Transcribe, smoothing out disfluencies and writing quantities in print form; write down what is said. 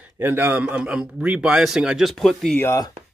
And I'm rebiasing. I just put the